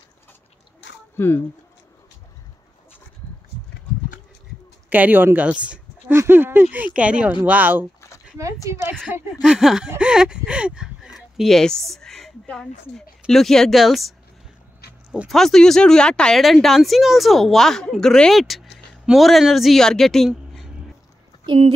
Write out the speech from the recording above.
Carry on, girls. Carry on. Wow. Yes. Dancing. Look here, girls. First you said we are tired and dancing also. Wow, great. More energy you are getting. In.